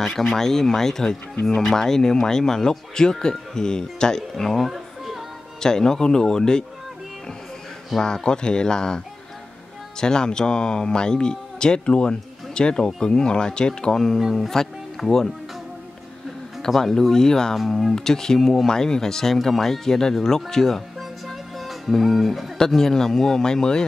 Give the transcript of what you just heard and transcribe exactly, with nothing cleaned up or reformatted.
Cái máy máy thời máy nếu máy mà lốc trước ấy, thì chạy nó chạy nó không được ổn định và có thể là sẽ làm cho máy bị chết luôn, chết ổ cứng hoặc là chết con phách luôn. Các bạn lưu ý và trước khi mua máy mình phải xem cái máy kia đã được lốc chưa. Mình tất nhiên là mua máy mới.